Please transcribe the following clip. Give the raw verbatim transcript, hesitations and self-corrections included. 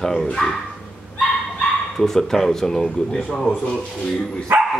You see. Too fertile also no good. This one also we we.